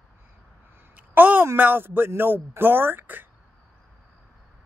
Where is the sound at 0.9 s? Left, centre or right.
Right.